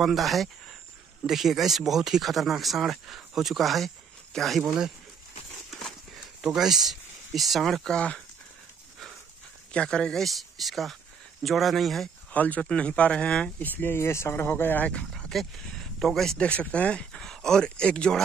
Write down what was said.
बंदा है। देखिए गाइस बहुत ही खतरनाक सांड हो चुका है, क्या ही बोले। तो गाइस इस सांड का क्या करे गाइस, इसका जोड़ा नहीं है, हल जोत नहीं पा रहे हैं, इसलिए ये सांड हो गया है खा खा के। तो गाइस देख सकते हैं और एक जोड़ा।